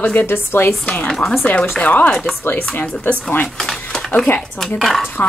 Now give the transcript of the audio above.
A good display stand. Honestly, I wish they all had display stands at this point. Okay, so I'll get that top.